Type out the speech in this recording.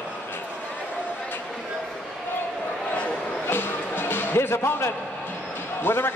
His opponent with a record.